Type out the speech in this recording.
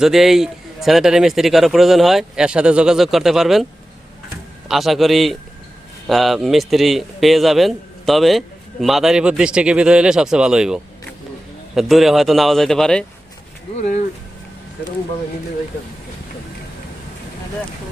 যদি এই স্যানিটারি মিস্ত্রি কারো প্রয়োজন হয়, এর সাথে যোগাযোগ করতে পারবেন। আশা করি মিস্ত্রি পেয়ে যাবেন। তবে মাদারীপুর ডিস্ট্রিক্টের ভিতরে হলে সবচেয়ে ভালো হইব, দূরে হয়তো নাওয়া যাইতে পারে। দূরে সেরকম ভাবে নিলে যাইতাম।